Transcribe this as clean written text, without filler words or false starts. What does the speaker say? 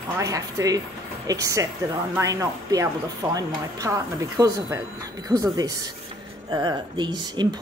I have to accept that I may not be able to find my partner because of it, because of this, these